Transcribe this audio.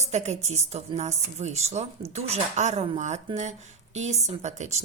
Ось таке тісто в нас вийшло, дуже ароматне і симпатичне.